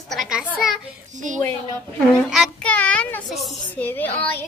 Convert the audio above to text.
Otra casa. Sí. Bueno, acá no sé si se ve. Ay,